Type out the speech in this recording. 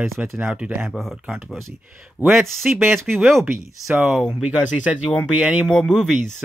Is rented out due to Amber Heard controversy, which she basically will be. So, because he said there won't be any more movies.